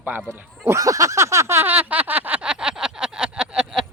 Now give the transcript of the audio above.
ป่าเบิดล่ะ